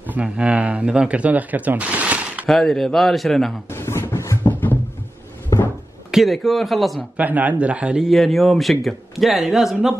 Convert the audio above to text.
اها، نظام كرتون داخل كرتون. هذه الإضاءة اللي شريناها. كذا يكون خلصنا. فاحنا عندنا حاليا يوم شقه، يعني لازم ننظف.